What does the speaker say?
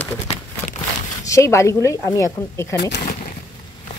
সেই বালিগুলোই আমি এখন এখানে।